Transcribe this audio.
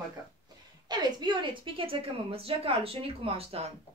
Bakalım. Evet, violet pike takımımız jakarlı şenil kumaştan.